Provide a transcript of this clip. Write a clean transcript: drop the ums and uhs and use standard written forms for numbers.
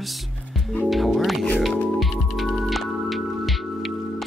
How are you?